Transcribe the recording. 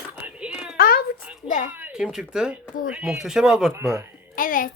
Aa, bu çıktı. Kim çıktı? Bu. Muhteşem Albert mı? Evet.